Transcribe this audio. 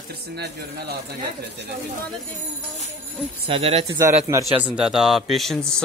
Gətirsinlər görməli hardan gətirəcəklər. Sədərək Ticarət Mərkəzində də 5-ci.